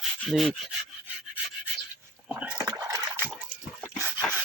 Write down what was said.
Дивіться.